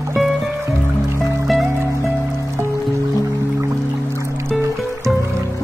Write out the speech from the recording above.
(no speech)